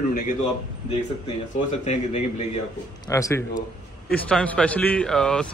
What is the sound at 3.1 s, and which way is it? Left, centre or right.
Speech, centre.